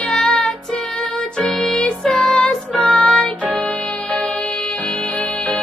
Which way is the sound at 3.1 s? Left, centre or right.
Left.